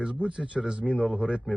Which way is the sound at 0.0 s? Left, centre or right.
Right.